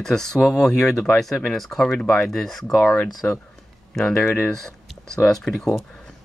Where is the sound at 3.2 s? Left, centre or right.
Left.